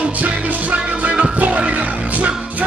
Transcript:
Chain strangling a 40 ounce.